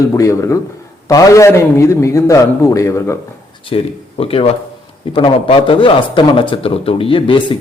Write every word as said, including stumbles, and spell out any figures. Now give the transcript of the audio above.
இயல்புடையவர்கள். தாயாரின் மீது மிகுந்த அன்பு உடையவர்கள். சரி, ஓகேவா? இப்போ நம்ம பார்த்தது அஸ்தம நட்சத்திரத்துடைய பேசிக்.